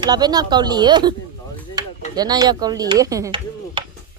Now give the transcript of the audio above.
Là bên nó cầu lì để nó cho cầu lì.